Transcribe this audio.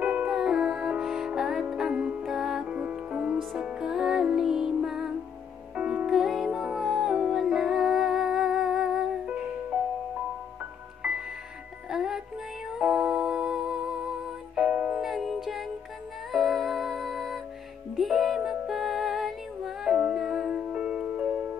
Mata at ang takot kung sakali mang ika'y mawawala. At ngayon, nandyan ka na, di mapaliwanag.